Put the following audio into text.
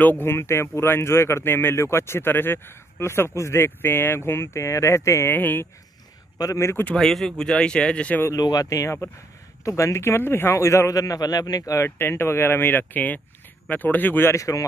लोग घूमते हैं, पूरा एंजॉय करते हैं मेले को अच्छी तरह से, मतलब सब कुछ देखते हैं, घूमते हैं, रहते हैं यहीं पर। मेरे कुछ भाइयों से गुजारिश है, जैसे लोग आते हैं यहाँ पर तो गंदगी मतलब यहाँ इधर उधर ना फैलाएं, अपने टेंट वगैरह में ही रखें। मैं थोड़ी सी गुजारिश करूँगा।